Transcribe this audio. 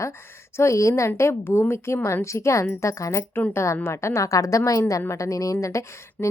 So ఏందంటే భూమికి మనిషికి అంత కనెక్ట్ ఉంటుంది అనమాట. నాకు అర్థమైంది అనమాట. నేను ఏంటంటే నేను.